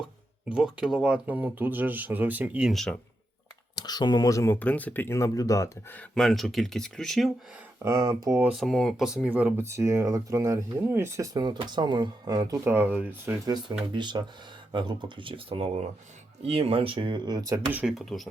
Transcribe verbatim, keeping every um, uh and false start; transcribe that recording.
двох кіловат, тут же ж зовсім інша. Що ми можемо, в принципі, і наблюдати? Меншу кількість ключів е, по, само, по самій виробці електроенергії. Ну і, звісно, так само е, тут, а, соответственно, більша е, група ключів встановлена. І меншою, е, це більшої потужності.